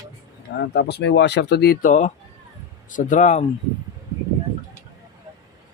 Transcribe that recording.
Yan, tapos may washer to dito sa drum.